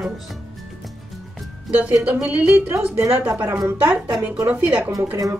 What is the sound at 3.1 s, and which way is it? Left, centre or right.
A woman's voice, centre.